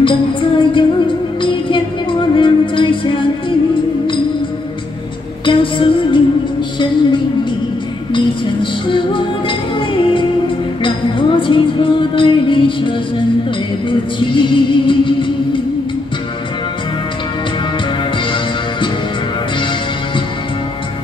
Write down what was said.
等着有一天我俩再相遇，告诉你声明你，你曾是我的唯一，让我亲口对你说声对不起。